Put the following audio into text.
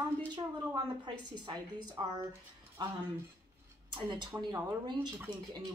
These are a little on the pricey side. These are in the $20 range. I think.